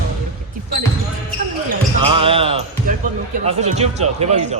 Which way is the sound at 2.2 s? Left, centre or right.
Centre.